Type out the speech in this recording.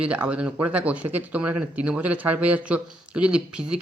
যদি আবেদন করে থাকো, সেক্ষেত্রে তোমরা এখানে 3 বছরের ছাড় পেয়ে যাচ্ছ। কেউ যদি ফিজিক্যাল।